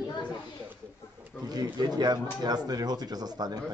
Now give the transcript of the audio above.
Je ti jasné, že hoci čo sa stane, tak.